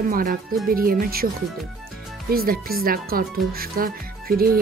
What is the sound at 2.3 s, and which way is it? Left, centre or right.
Speech, right.